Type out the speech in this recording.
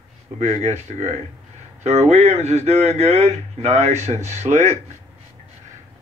Will be against the grain. So our Williams is doing good, nice and slick.